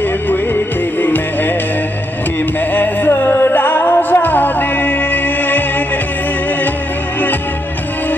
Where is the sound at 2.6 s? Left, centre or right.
Left.